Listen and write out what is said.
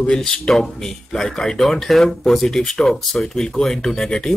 Will stop me, like I don't have positive stock, so it will go into negative.